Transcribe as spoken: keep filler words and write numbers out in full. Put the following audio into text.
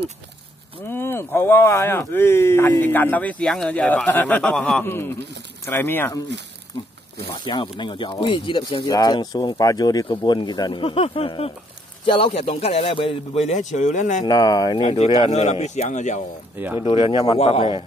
Hmm, kau ya. Kan ikan tapi siang aja. Mantap ah. Kremi ah. Siang apa nengok jauh. Wih, tidak siang siang. Langsung pajo di kebun kita nih. Nah. 这老徛动格来咧，袂袂咧笑咧呢。 Nah, ini durian nih. Tapi siang aja. Ini duriannya mantap nih.